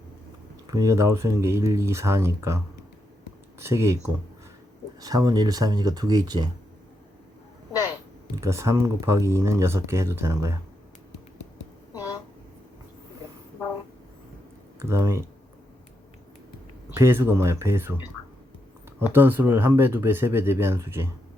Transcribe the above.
그럼 이거 나올 수 있는 게 1, 2, 4니까 3개 있고 3은 1, 3이니까 2개 있지. 네. 그러니까 3 곱하기 2는 6개 해도 되는 거야. 그 다음에 배수가 뭐야? 배수. 어떤 수를 한 배, 두 배, 세 배, 네 배 한 수지.